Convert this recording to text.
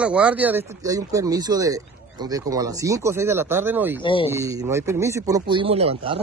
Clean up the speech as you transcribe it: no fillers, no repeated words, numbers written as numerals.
La guardia, hay un permiso de como a las 5 o 6 de la tarde, ¿no? Y no hay permiso y pues no pudimos levantarnos.